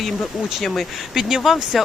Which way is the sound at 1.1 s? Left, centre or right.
Centre.